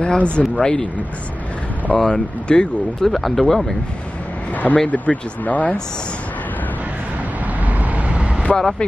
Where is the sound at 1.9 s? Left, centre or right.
Left.